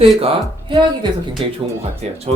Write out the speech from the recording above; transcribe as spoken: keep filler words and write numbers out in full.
때가 해약이 돼서 굉장히 좋은 것 같아요.